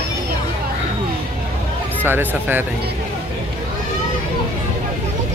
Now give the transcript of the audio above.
सारे सफ़ेद हैं ये।